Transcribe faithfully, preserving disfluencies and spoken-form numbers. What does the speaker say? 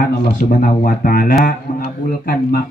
Allah Subhanahu wa taala mengabulkan.